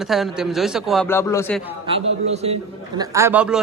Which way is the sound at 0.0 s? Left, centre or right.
Centre.